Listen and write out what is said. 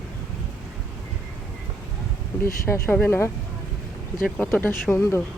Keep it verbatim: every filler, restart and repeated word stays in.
বিশ্বাস হবে না যে কতটা সুন্দর।